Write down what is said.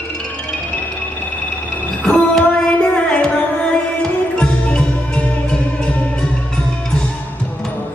คอยได้ไหมคนดี